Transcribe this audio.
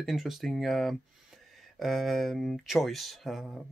Interesting choice.